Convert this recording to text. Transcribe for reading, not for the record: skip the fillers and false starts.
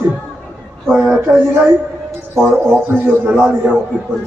तो अटैच रही और ऑफिस जो दलाली है वो।